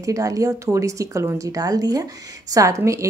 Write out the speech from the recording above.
डाली है और थोड़ी सी कलौंजी डाल दी है। साथ में।